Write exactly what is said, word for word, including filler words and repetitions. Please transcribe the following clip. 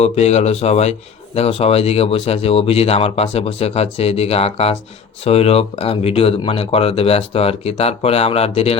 পেয়ে গেল সবাই। দেখো সবাই দিকে বসে আছে, অভিজিৎ আমার পাশে বসে খাচ্ছে, এদিকে আকাশ, সৌরভ ভিডিও মানে করাতে ব্যস্ত আর কি। তারপরে আমরা আর দেরি।